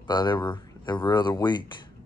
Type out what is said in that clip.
About every other week.